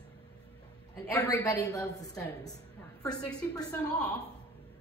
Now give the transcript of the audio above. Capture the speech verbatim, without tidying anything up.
And everybody loves the stones. For sixty percent off.